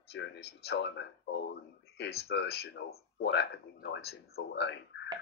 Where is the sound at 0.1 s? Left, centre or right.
Left.